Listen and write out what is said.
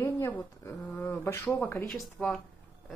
Вот большого количества.